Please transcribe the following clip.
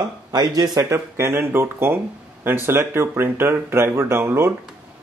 ijsetupcanon.com and select your printer driver download.